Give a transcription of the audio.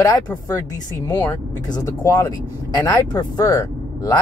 But I prefer DC more because of the quality. And I prefer